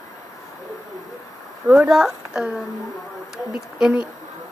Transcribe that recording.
Bu arada yani.